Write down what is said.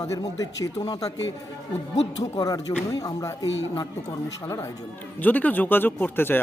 তাদের মধ্যে চেতনাটাকে উদ্বুদ্ধ করার জন্যই আমরা এই নাট্য কর্মশালার আয়োজন করি। যদি কেউ যোগাযোগ করতে চায়।